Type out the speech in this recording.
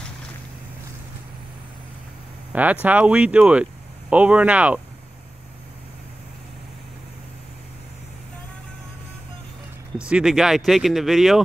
That's how we do it. Over and out. You can see the guy taking the video.